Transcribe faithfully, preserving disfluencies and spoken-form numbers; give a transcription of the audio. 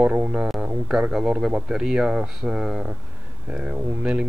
Una, un cargador de baterías, eh, eh, un